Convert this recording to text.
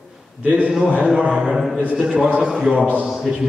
There is no hell or heaven, it's the choice of yours which